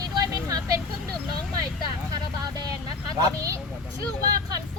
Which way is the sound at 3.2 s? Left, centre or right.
Right.